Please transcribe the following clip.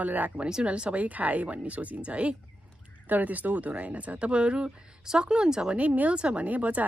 आएको भनेपछि उनीहरूले सबै खाए भन्ने सोचिन्छ है, तर त्यस्तो हुँदो रहेनछ। तपाईँहरू सक्नुहुन्छ भने, मिल्छ भने बच्चा।